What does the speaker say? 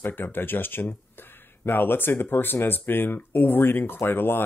Of digestion. Now, let's say the person has been overeating quite a lot.